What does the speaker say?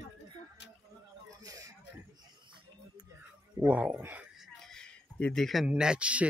Wow, ये देखें nature.